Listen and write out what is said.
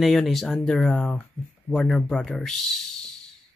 Na yun is under Warner Brothers.